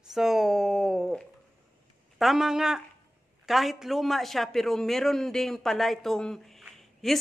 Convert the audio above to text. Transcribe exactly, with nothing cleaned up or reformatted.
So, tama nga, kahit luma siya, pero meron din pala itong.